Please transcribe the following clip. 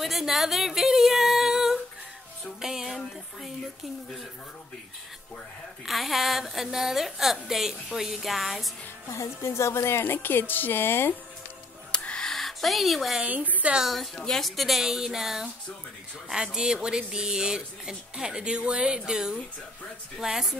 With another video, and I'm looking rough. I have another update for you guys. My husband's over there in the kitchen. But anyway, so yesterday, you know, I did what it did. I had to do what it do. Last